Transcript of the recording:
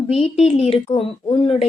வீட்டில் இருக்கும் உன்னுடைய.